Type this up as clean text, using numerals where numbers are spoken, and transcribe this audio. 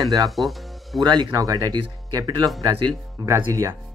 अंदर आपको पूरा लिखना होगा, that is capital of Brazil Brasilia.